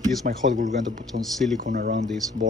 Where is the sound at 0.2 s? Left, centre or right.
Right.